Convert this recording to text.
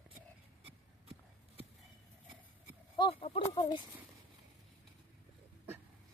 ஓ, அப்படி பாருங்க.